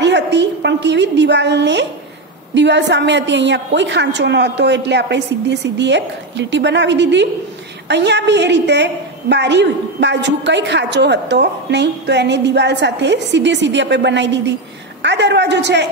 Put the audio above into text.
હતી, પણ કેવી? દિવાલ સામે હતી. અહીંયા કોઈ ખાંચો નહોતો, એટલે આપણે સીધી સીધી એક લીટી બનાવી દીધી. અહીંયા બી એ રીતે બારી બાજુ કંઈ ખાંચો હતો નહીં, તો એને દિવાલ સાથે સીધી સીધી આપણે બનાવી દીધી. આ દરવાજો છે.